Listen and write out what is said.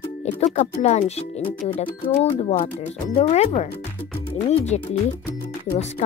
He took a plunge into the cold waters of the river. Immediately, he was